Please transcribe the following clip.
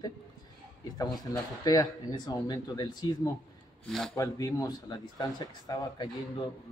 Y estamos en la azotea en ese momento del sismo, en la cual vimos a la distancia que estaba cayendo.